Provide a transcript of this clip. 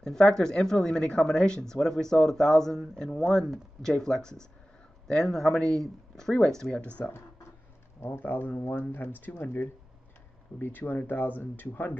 In fact, there's infinitely many combinations. What if we sold 1,001 JFlexes? Then how many free weights do we have to sell? Well, 1,001 times 200 would be 200,200.